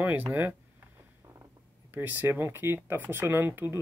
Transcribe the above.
Né? Percebam que está funcionando tudo.